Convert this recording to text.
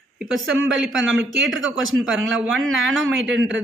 இப்போ சிம்பிள், இப்போ நம்மளுக்கு கேட்டிருக்க கொஸ்டின் பாருங்களேன். 1 நானோமீட்டர்ன்றது.